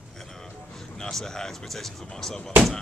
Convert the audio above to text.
And I set high expectations for myself all the time.